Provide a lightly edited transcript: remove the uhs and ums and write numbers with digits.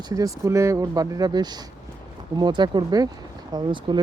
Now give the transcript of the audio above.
যে স্কুলে ওর বার্থডেটা বেশ মজা করবে, কারণ স্কুলে।